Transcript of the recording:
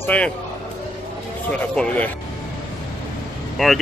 Saying? Just trying to have fun in there. All right.